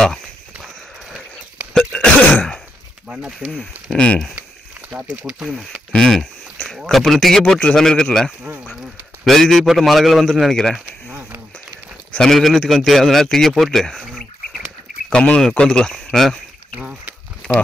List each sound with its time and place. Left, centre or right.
1.7 s cough: centre
2.0 s throat clearing: left
3.1 s speech: centre
3.3 s a man's voice: centre
3.9 s speech: centre
5.1 s speech: centre
5.9 s a sound: centre
6.9 s a man's voice: centre
15.1 s speech: centre